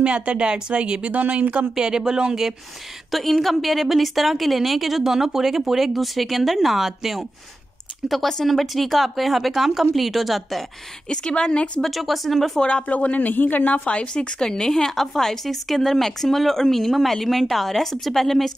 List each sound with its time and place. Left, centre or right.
0.0 s speech: right
1.0 s speech: right
1.8 s speech: right
3.1 s a woman's voice: centre
8.5 s a woman's voice: centre
11.1 s a woman's voice: left
11.9 s a woman's voice: centre
12.5 s a woman's voice: left
12.8 s a man's voice: left
13.8 s a woman's voice: left
14.4 s a woman's voice: left